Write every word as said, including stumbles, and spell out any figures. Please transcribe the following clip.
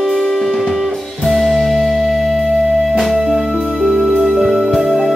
(no speech)